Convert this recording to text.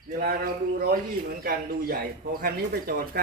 เวลาเราดู120เหมือนกันดูใหญ่ พอคันนี้ไปจอด